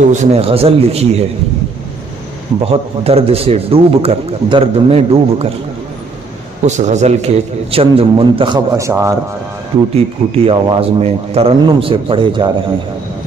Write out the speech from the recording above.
उसने गज़ल लिखी है, बहुत दर्द से डूब कर, दर्द में डूब कर। उस गज़ल के चंद मुंतखब अशआर टूटी फूटी आवाज़ में तरन्नुम से पढ़े जा रहे हैं।